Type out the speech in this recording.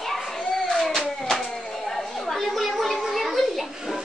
Mulle, mulle, mulle, mulle, mulle.